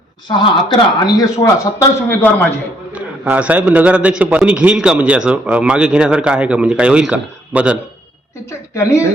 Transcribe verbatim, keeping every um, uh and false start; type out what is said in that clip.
सहा, अकरा आणि हे सोळा, सत्तावीस उमेदवार माझे आहेत. अ, साहेब, नगराध्यक्ष पद कोणी घेईल का? म्हणजे असं अ, मागे घेण्यासारखं आहे का? म्हणजे काय होईल का बदल? त्याच्या- त्यांनी.